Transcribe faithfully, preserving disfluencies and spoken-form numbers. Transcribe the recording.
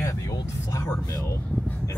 Yeah, the old flour mill.